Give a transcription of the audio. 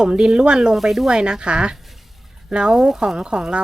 มดินร่วนลงไปด้วยนะคะ แล้วของเรา